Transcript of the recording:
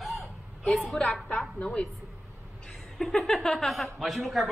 Esse buraco, tá? Não esse. Imagina o carburador.